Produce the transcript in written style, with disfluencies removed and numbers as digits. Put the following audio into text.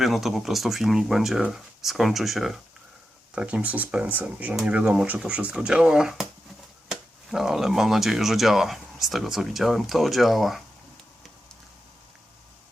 No to po prostu filmik skończy się takim suspensem, że nie wiadomo, czy to wszystko działa. No ale mam nadzieję, że działa. Z tego, co widziałem, to działa.